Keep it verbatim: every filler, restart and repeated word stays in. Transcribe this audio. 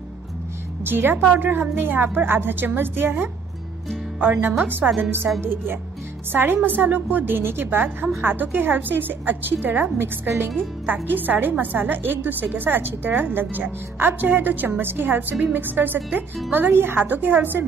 जीरा पाउडर हमने यहाँ पर आधा चम्मच दिया है और नमक स्वाद अनुसार दे दिया है। सारे मसालों को देने के बाद हम हाथों के हेल्प से इसे अच्छी तरह मिक्स कर लेंगे ताकि सारे मसाला एक दूसरे के साथ अच्छी तरह लग जाए। आप चाहे तो चम्मच की हेल्प से भी मिक्स कर सकते हैं, मगर ये हाथों के हेल्प से।